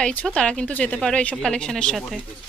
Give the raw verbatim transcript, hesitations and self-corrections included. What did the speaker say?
চাইছো তারা কিন্তু যেতে পারো এইসব কালেকশনের সাথে।